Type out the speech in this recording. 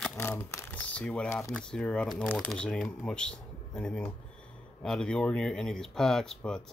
See what happens here. I don't know if there's anything out of the ordinary, any of these packs, but